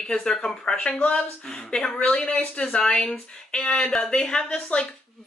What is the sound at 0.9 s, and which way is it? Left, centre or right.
Speech, left.